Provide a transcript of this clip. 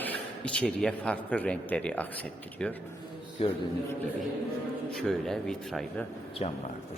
İçeriye farklı renkleri aksettiriyor. Gördüğünüz gibi şöyle vitraylı camlardır.